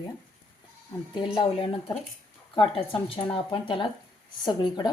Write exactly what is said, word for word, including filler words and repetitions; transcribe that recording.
आणि तेल लावल्यानंतर काटा चमच्यानं आपण त्याला सगळीकडं.